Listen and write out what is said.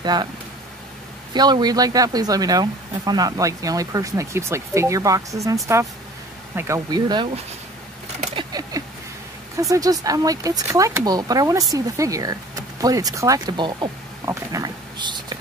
That. If y'all are weird like that, please let me know. If I'm not like the only person that keeps like figure boxes and stuff, like a weirdo. Because I'm like, it's collectible, but I want to see the figure. But it's collectible. Oh, okay, never mind.